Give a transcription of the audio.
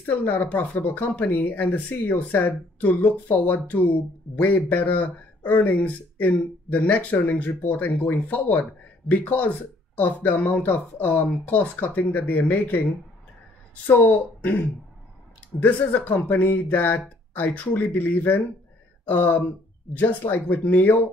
Still not a profitable company, and the CEO said to look forward to way better earnings in the next earnings report and going forward because of the amount of cost cutting that they are making. So this is a company that I truly believe in. Just like with NIO,